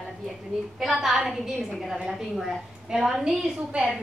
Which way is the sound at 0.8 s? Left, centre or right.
Centre.